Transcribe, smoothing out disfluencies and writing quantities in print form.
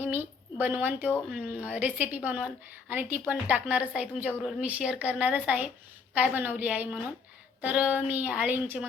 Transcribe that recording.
मी बनवन तो रेसिपी बनवन आणि ती पण टाकणारच आहे तुमच्याबरोबर, मी शेअर करणारच आहे काय बनवली आहे म्हणून. तर मी आळींचे.